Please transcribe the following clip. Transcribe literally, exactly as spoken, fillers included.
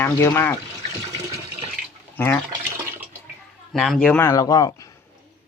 น้ำเยอะมาก นะฮะ น้ำเยอะมากแล้วก็